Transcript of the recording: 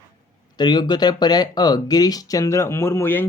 तर योग्य उत्तर पर्याय अ, गिरीशचंद्र मुर्मू.